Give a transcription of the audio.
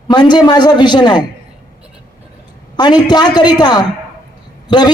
म्हणजे माझा विजन आहे आणि त्याकरिता रवी.